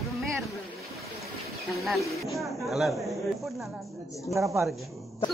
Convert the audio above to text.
அருமையாக இருந்தது, நல்லா இருக்கு. நல்லா இருக்கு, சிறப்பாக இருக்கு.